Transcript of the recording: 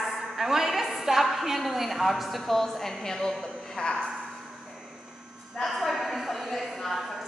I want you to stop handling obstacles and handle the path. That's why I'm going to tell you guys not to.